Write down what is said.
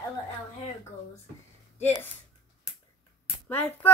LOL hair goes this. My first.